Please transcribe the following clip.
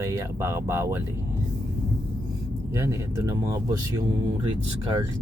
Baka bawal eh. Yan eh, ito na mga boss yung Ritz Carlton.